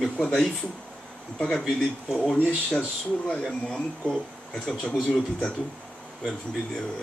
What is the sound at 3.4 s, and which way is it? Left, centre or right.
Speech, centre.